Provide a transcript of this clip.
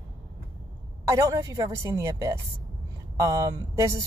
I don't know if you've ever seen The Abyss. There's this